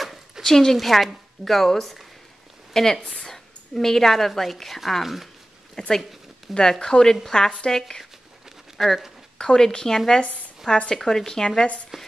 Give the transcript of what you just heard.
changing pad goes, and it's made out of like, it's like the coated plastic or coated canvas, plastic coated canvas.